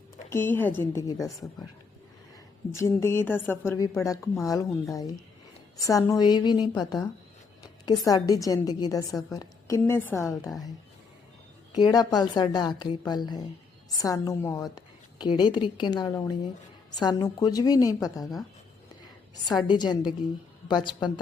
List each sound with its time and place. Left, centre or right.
0.3 s a woman's voice: centre
2.7 s a woman's voice: centre
11.8 s a woman's voice: centre
19.5 s a woman's voice: centre